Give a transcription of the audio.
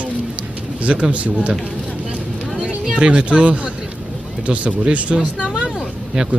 За към Силута. Времето е доста горещо. Някои